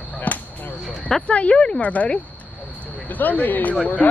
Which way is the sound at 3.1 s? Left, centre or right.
Left.